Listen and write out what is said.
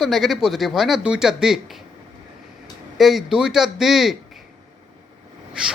Negative positive হয় না, দুইটা দিক, এই দুইটা দিক।